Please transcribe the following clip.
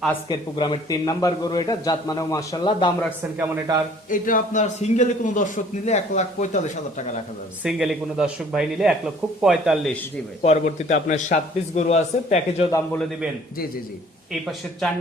আজকের প্রোগ্রামের 3 নাম্বার গরু এটা, জাত মানেও মাশাআল্লাহ। দাম রাখছেন কেমন এটার? এটা আপনার সিঙ্গেলে কোনো দর্শক নিলে 1,45,000 টাকা রাখা যাবে। সিঙ্গেলে কোনো দর্শক ভাই নিলে 1,45,000। জি ভাই। পরবর্তীতে আপনার 7 পিস গরু আছে, প্যাকেজও দাম বলে দিবেন। জি জি জি। এই পাশে 4।